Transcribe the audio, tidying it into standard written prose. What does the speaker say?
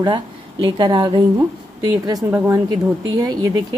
लेकर आ गई हूँ। तो ये कृष्ण भगवान की धोती है, ये देखिए।